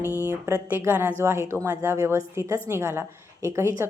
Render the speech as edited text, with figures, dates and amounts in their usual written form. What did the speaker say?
आणि प्रत्येक घाणा जो आहे तो माझा व्यवस्थितच निघाला, एकही.